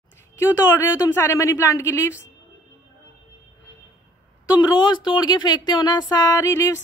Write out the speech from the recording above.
क्यों तोड़ रहे हो तुम सारे मनी प्लांट की लीव्स? तुम रोज तोड़ के फेंकते हो ना सारी लीव्स।